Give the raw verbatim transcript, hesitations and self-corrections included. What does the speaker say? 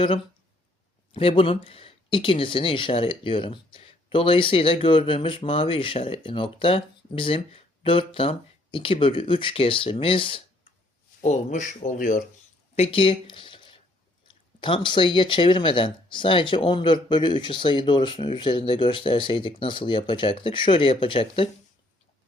Ve bunun ikincisini işaretliyorum. Dolayısıyla gördüğümüz mavi işaretli nokta bizim dört tam iki bölü üç kesrimiz olmuş oluyor. Peki tam sayıya çevirmeden sadece on dört bölü üçü sayı doğrusunun üzerinde gösterseydik nasıl yapacaktık? Şöyle yapacaktık.